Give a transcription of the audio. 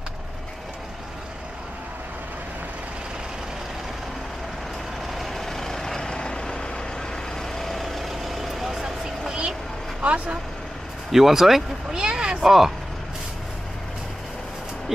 Want something to eat? Also. You want something? Yes. Oh.